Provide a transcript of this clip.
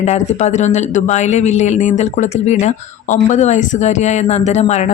2011 ദുബായിലെ വില്ലയിൽ നീന്തൽക്കുളത്തിൽ വീണ് 9 വയസ്സുകാരിയായ നന്ദന.